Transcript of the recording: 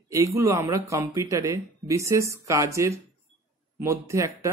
এগুলো আমরা কম্পিউটারে বিশেষ কাজের মধ্যে একটা।